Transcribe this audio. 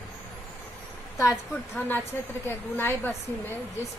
ताजपुर थाना क्षेत्र के गुनाई बस्ती में जिस